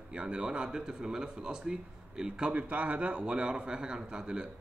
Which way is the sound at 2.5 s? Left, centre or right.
Right.